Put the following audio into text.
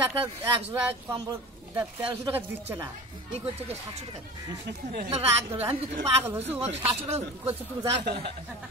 একটা এক জোড়া কম্বল 1300 টাকা দিচ্ছে না, এই করছে কি 700 টাকা। না রাগ ধরে আমি কিন্তু পাগল হয়েছি, ও 700 টাকা করছে, তুমি যা তো।